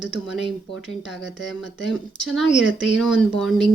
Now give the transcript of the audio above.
ತುಂಬಾ ಇಂಪಾರ್ಟೆಂಟ್ ಆಗುತ್ತೆ ಮತ್ತು ಚೆನ್ನಾಗಿರುತ್ತೆ, ಏನೋ ಒಂದು ಬಾಂಡಿಂಗ್.